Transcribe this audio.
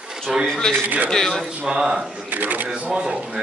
저희 플래시 킬게요. 시작이지만 이렇게 여러분의 성원 덕분에.